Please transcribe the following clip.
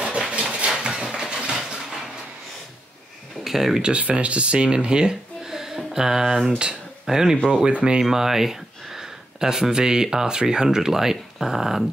Okay, we just finished the scene in here, and I only brought with me my FMV R300 light, and